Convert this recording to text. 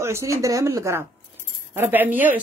20 درهم للغرام، 420.